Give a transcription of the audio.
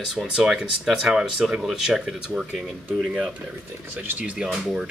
This one, so I can, that's how I was still able to check that it's working and booting up and everything, because I just used the onboard.